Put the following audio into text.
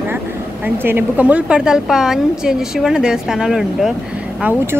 ಅಂಚೆನೆ ಬುಕ್ಕ ಮುಲ್ಪರ್ದಲ್ಪ ಅಂಚೆ ಒಂಜಿ ಶಿವಣ್ಣ ದೇವಸ್ಥಾನ ಉಂಡು. ಅವು.